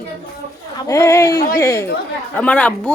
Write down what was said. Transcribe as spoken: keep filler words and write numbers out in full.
এই যে আমার আব্বু।